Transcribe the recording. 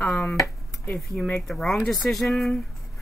If you make the wrong decision,